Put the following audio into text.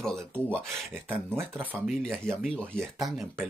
De Cuba están nuestras familias y amigos y están en peligro.